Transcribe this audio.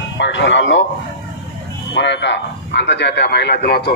Function హాల్లో మన యొక్క అంతర్జాతీయ మహిళా దినోత్సవం.